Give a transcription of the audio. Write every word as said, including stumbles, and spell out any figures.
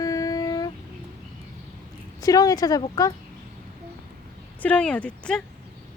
음, 지렁이 찾아볼까? 지렁이 어딨지?